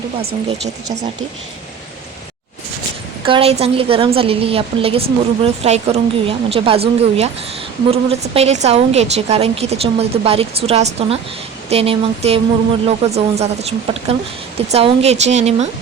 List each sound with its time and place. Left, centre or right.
3.2 s a woman's voice: right